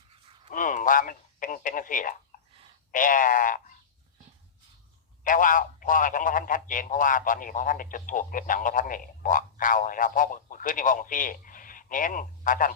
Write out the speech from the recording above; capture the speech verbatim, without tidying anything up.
อืมว่ามันเป็นเป็นจังซี่ล่ะ แต่ แต่ว่าพ่อก็ยังบ่ทันชัดเจนเพราะว่าตอนนี้พ่อท่านได้จุดธูปจุดหยังบ่ทันได้บอกกล่าวให้แล้วเพราะเมื่อคืนนี้บอกจังซี่เน้นพระท่าน